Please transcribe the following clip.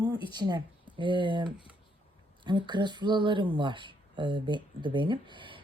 Bunun içine hani krasulalarım var benim.